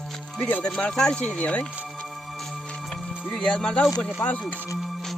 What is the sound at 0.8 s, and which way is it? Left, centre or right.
Speech, centre.